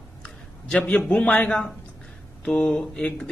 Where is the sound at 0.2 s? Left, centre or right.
Centre.